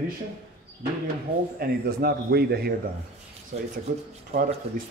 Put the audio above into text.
Medium hold, and it does not weigh the hair down. So it's a good product for this.